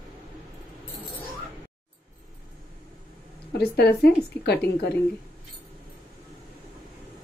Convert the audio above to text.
और इस तरह से इसकी कटिंग करेंगे।